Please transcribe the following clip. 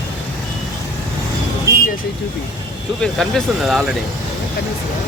Zoom చేసి చూపి. చూపి, కనిపిస్తుంది అది ఆల్రెడీ. కనీసం.